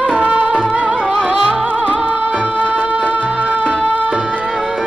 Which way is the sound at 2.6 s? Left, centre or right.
Right.